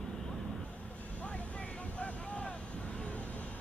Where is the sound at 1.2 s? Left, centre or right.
Left.